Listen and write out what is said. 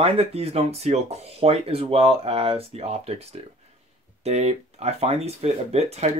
I find that these don't seal quite as well as the Optix do. I find these fit a bit tighter